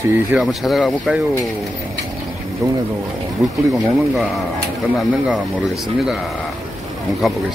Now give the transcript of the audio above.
실실 한번 찾아가 볼까요? 이 동네도 물 뿌리고 노는가 끝났는가 모르겠습니다. 한번 가보겠습니다.